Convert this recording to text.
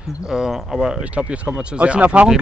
Aber ich glaube, jetzt kommen wir zu sehr Aus den Erfahrungen.